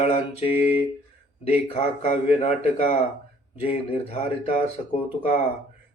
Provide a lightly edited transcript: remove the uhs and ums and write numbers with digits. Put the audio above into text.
देखा काव्य नाटका जे निर्धारिता सकौतुका.